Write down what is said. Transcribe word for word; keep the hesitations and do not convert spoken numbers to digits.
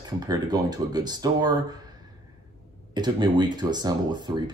Compared to going to a good store. It took me a week to assemble with three